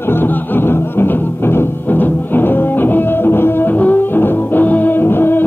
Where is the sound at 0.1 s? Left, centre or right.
Left.